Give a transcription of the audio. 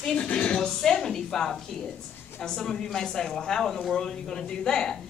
50 or 75 kids. Now, some of you may say, well, how in the world are you going to do that?